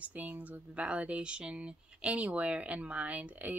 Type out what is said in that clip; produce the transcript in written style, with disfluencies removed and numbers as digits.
Things with validation anywhere in mind.